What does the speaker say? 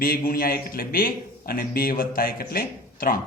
2 ગુણ્યા 1 એટલે 2 અને 2 વત્તા 1 એટલે 3.